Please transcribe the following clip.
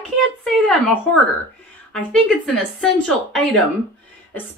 I can't say that I'm a hoarder. I think it's an essential item, especially.